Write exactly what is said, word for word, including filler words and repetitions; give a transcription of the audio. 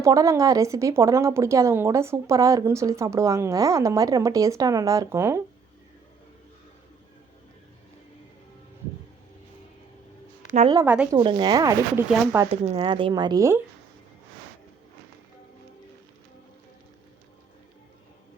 புடலங்காய் ரெசிபி புடலங்காய் பிடிக்காதவங்க கூட சூப்பராக இருக்குன்னு சொல்லி சாப்பிடுவாங்க. அந்த மாதிரி ரொம்ப டேஸ்ட்டாக நல்லாயிருக்கும். நல்லா வதக்கி விடுங்க, அடி பிடிக்காமல் பார்த்துக்குங்க. அதே மாதிரி.